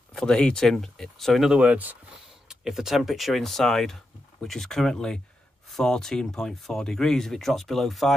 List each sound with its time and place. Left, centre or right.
0.1 s speech: centre
1.5 s speech: right
2.4 s speech: centre